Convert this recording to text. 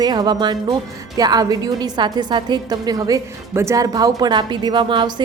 હવામાનનો, ત્યાં આ વિડીયોની સાથે સાથે જ તમને હવે બજાર ભાવ પણ આપી દેવામાં આવશે.